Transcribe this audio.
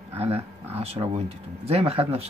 على 10.2 زي ما خدنا في.